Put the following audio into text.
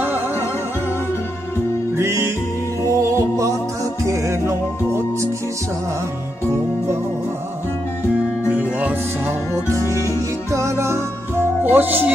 りんご畑のお月さんこんばんは。噂を聞いたらおし。